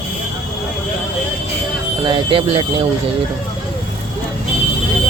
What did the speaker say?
અને ટેબ્લેટ ને એવું છે, જોઈ.